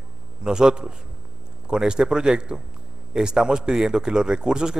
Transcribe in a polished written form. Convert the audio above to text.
Nosotros, con este proyecto, estamos pidiendo que los recursos que